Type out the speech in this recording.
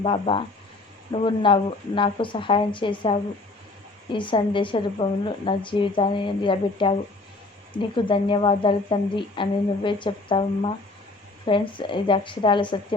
బాబా, నువ్వున్నావు, నాకు సహాయం చేశావు, ఈ సందేశ రూపంలో నా జీవితాన్ని నిలబెట్టావు, నీకు ధన్యవాదాలు తండ్రి అని నువ్వే చెప్తావమ్మా. ఫ్రెండ్స్, ఇది అక్షరాల సత్యం.